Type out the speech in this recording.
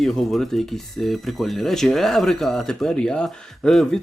Говорити якісь прикольні речі. Еврика, а тепер я від.